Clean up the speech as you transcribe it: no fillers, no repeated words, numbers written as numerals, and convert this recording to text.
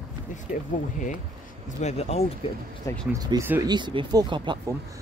This bit of wall here is where the old bit of the station used to be. So it used to be a four-car platform.